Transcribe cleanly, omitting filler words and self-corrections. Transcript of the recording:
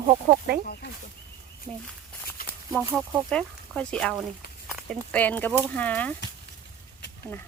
ฮกๆ เด้ แม่น หม่องฮกๆ เด้ ค่อยสิเอานี่ เป็นแปนก็บ่หานะ